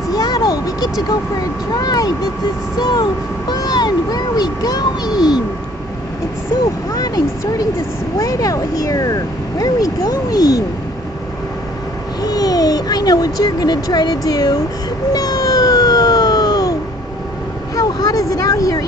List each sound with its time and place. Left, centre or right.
0.1 s vehicle: left
1.8 s speech: left
5.1 s a sound: centre
8.2 s speech: left
12.2 s a child's voice: left
15.1 s emergency vehicle: left
17.7 s a sound: left